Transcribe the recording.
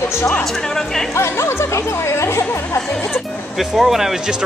Did it turn out okay? No, it's okay. Don't worry about it. Before, when I was just